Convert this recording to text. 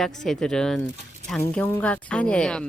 새들은 장경각 안에.